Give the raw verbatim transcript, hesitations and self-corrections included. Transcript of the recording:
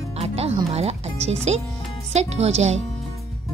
आटा हमारा अच्छे से सेट हो जाए।